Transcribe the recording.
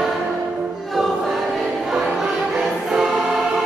Lobe den Herrn, meine Seele.